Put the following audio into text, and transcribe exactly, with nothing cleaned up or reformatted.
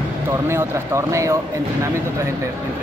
Torneo tras torneo, entrenamiento tras entrenamiento.